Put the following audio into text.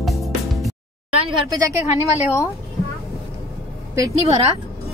घर पे जाके खाने वाले हो? पेट नहीं भरा?